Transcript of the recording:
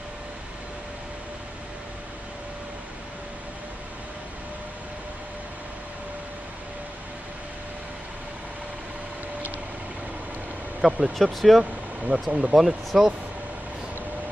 A couple of chips here, and that's on the bonnet itself.